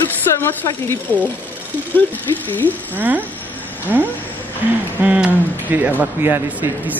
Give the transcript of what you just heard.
Looks so much like Lipo. Lipi. Ke avatu ia le se.